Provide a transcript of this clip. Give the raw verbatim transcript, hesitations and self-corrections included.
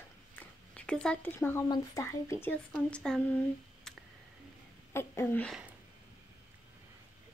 Wie gesagt, ich mache auch Monster High Videos und ähm, äh, ähm,